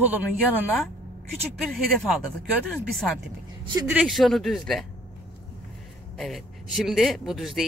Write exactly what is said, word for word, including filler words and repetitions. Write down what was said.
Kolunun yanına küçük bir hedef aldırdık. Gördünüz mü? Bir santimlik. Şimdi direksiyonu düzle. Evet. Şimdi bu düz değil.